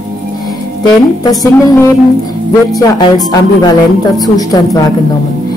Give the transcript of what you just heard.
Denn das Singleleben wird ja als ambivalenter Zustand wahrgenommen.